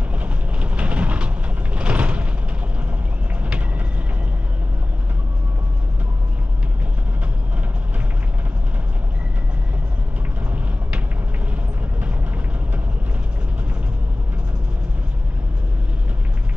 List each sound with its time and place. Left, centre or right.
0.1 s vehicle: right